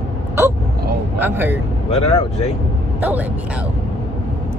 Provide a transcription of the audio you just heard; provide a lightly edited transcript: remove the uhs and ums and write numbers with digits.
Oh, wow. I'm hurt. Let her out, Jay. Don't let me out.